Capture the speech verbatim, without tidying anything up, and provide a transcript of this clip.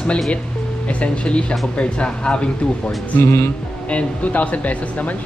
Maliit, essentially siya compared sa having two horns. Mhm. And two thousand pesos naman.